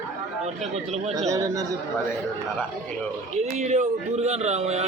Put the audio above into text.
17.5. ఇది దూరుగాని రామయ్య.